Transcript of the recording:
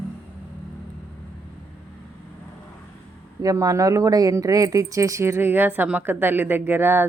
ఇక మనోళ్ళు కూడా ఎంట్రీ అయితే ఇచ్చేసిర్రు. ఇక సమ్మక్క తల్లి దగ్గర.